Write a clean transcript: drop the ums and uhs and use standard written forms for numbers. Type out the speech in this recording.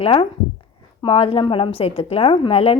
மாதுளம்பழம் சேர்த்துக்கலாம். மெலன்.